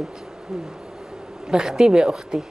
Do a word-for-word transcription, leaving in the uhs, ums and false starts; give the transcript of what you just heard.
بختي بأختي.